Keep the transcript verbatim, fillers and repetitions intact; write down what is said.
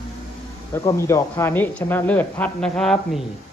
แล้วก็มีดอกคานิชนะเลิศพัดนะครับนี่